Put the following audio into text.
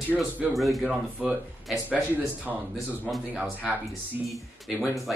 Materials feel really good on the foot, especially this tongue. This was one thing I was happy to see. They went with